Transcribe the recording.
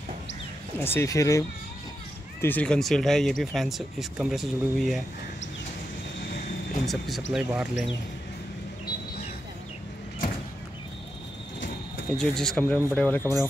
ऐसे ही फिर तीसरी कंसील्ड है, ये भी फैन इस कमरे से जुड़ी हुई है। इन सब की सप्लाई बाहर लेंगे। ये जो जिस कमरे में बड़े वाले कमरे में।